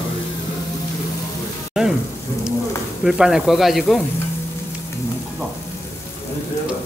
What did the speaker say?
불판에 구워가지고. 크다.